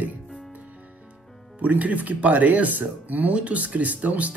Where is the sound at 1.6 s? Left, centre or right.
Right.